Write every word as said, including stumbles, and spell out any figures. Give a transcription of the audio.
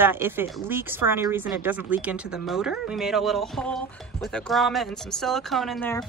That if it leaks for any reason, it doesn't leak into the motor. We made a little hole with a grommet and some silicone in there.